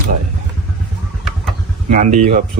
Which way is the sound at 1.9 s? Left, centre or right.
Centre.